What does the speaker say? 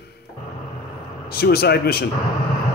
Suicide mission.